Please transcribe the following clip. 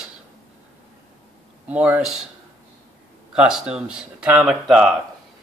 Morris Customs Atomic Dog.